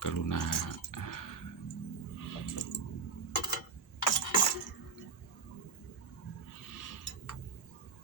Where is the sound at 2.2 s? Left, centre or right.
Left.